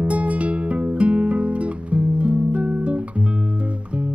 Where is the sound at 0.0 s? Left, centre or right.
Right.